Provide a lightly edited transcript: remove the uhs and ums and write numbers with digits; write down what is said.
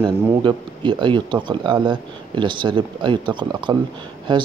الموجب أي الطاقة الأعلى إلى السالب أي الطاقة الأقل. هذا.